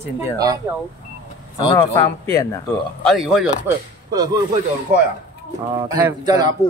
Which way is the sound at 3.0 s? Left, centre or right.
Centre.